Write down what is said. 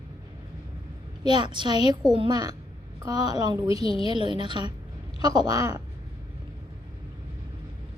อยากใช้ให้คุ้มอ่ะ ก็ลองดูวิธีนี้ได้เลยนะคะ เท่ากับว่า